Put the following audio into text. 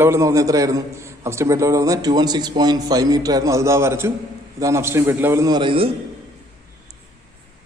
Level എന്ന് പറഞ്ഞാൽ എത്രയായിരുന്നു? Upstream bed level പറഞ്ഞാൽ 216.5 മീറ്റർ ആയിരുന്നു. അത് ഇതാ വരച്ചു. ഇതാണ് upstream bed level എന്ന് പറയുന്നത്.